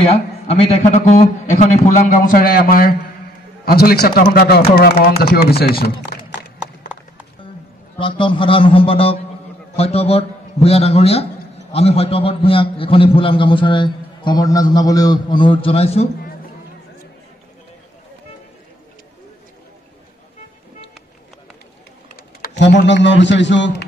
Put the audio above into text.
আমি তেখেতকো এখনি ফুলাম গামোচাৰে আমাৰ আঞ্চলিক ছাত্ৰ সন্থাৰ তৰফৰ পৰা মৰম যাচিব বিচাৰিছোঁ। প্ৰাক্তন সাধাৰণ সম্পাদক সত্যব্ৰত ভূঞা ডাঙৰীয়া, আমি সত্যব্ৰত ভূঞাক এখনি ফুলাম গামোচাৰে সম্বৰ্ধনা জনাবলৈ অনুৰোধ জনাইছোঁ। সম্বৰ্ধনা জনাব বিচাৰিছোঁ।